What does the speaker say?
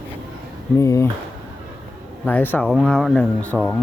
มี หลายเสาครับหนึ่งสอง